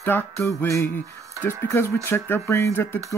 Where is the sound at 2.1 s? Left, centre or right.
Left.